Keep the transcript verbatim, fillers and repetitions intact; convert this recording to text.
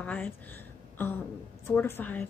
Five, um, four to five.